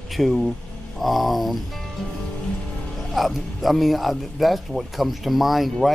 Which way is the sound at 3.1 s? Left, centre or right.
Centre.